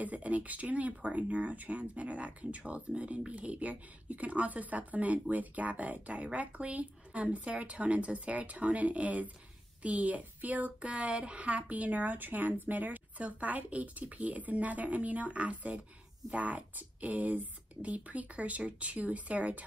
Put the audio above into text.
Is an extremely important neurotransmitter that controls mood and behavior. You can also supplement with GABA directly. Serotonin. So serotonin is the feel-good, happy neurotransmitter. So 5-HTP is another amino acid that is the precursor to serotonin.